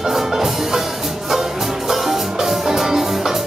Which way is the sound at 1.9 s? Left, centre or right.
Centre.